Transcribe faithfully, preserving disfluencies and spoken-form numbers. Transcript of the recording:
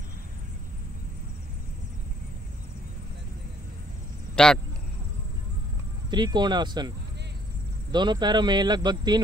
Start. Trikonasana. दोनों पैरों में लगभग तीन।